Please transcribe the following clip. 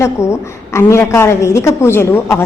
అన్ని రకాల వేదిక పూజలు.